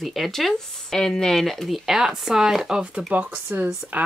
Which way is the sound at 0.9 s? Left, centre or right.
Centre.